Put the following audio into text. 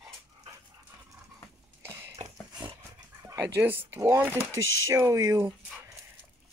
I just wanted to show you.